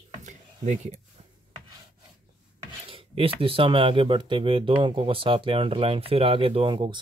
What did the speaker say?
देखिए इस दिशा में आगे बढ़ते हुए दो अंकों को साथ लिया अंडरलाइन, फिर आगे दो अंकों को।